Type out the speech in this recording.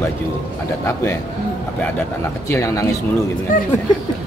Baju adat apa ya? Apa adat anak kecil yang nangis mulu gitu kan.